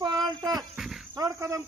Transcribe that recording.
पलटत चढ कदम.